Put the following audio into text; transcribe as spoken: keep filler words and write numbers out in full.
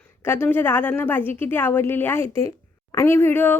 का तुमच्या दादांना भाजी किती आवडलेली आहे ते. आणि व्हिडिओ.